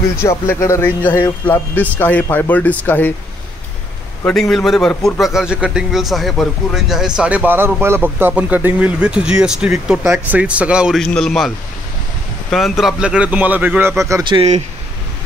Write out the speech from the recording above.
व्हीलची आपल्याकडे रेंज आहे, flap disc आहे, फायबर डिस्क आहे. कटिंग व्हीलमध्ये भरपूर प्रकारचे कटिंग व्हील्स आहे, भरपूर रेंज आहे. 12.5 रुपयाला फक्त आपण cutting wheel with GST विकतो, टॅक्स सहित सगळा ओरिजिनल माल. त्यानंतर आपल्याकडे तुम्हाला वेगवेगळ्या प्रकारचे.